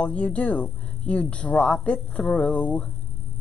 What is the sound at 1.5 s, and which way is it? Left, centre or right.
Speech, left.